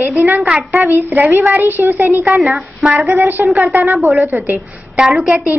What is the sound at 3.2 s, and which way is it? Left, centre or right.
A woman's voice, right.